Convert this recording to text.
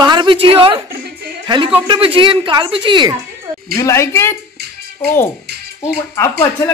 Car भी चाहिए और हेलीकॉप्टर भी चाहिए, कार भी चाहिए। You like it? ओ आपको अच्छा लगा?